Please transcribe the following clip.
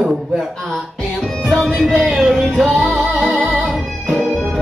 Where I am, something very dark.